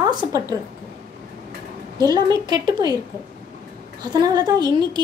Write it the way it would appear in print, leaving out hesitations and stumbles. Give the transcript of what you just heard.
மாசுபட்டிருக்கு, எல்லாமே கெட்டு போயிருக்கு. அதனால தான் இன்றைக்கி.